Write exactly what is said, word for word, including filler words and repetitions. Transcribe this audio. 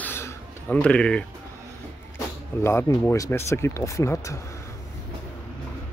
Der andere Laden, wo es Messer gibt, offen hat.